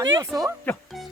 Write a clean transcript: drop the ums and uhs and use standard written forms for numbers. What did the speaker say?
아니었어?